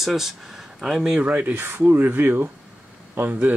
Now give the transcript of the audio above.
I may write a full review on this.